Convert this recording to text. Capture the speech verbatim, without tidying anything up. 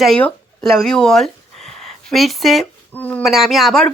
যাই হোক, love you all. ফিরছে মানে আমি আবার।